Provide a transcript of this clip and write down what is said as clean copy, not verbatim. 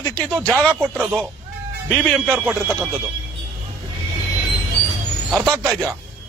ಅದಕ್ಕೆ ಇದು ಜಾಗ ಕೊಟ್ಟಿರೋದು, ಬಿಬಿಎಂಪಿ ಅವ್ರು ಕೊಟ್ಟಿರ್ತಕ್ಕಂಥದ್ದು. ಅರ್ಥ ಆಗ್ತಾ ಇದೆಯಾ?